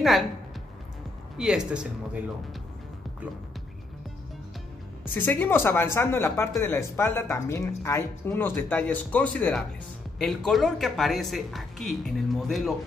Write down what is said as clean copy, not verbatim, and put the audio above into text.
Final. Y este es el modelo Clon. Si seguimos avanzando en la parte de la espalda, también hay unos detalles considerables. El color que aparece aquí en el modelo